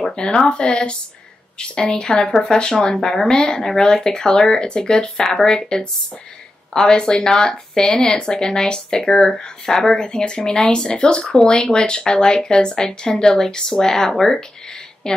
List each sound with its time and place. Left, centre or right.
0.0 s speech: centre